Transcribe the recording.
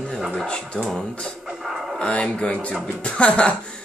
Which you don't, I'm going to be...